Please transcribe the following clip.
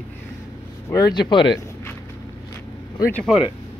Where'd you put it? Where'd you put it?